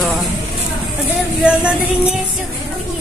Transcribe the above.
На длиннее всех.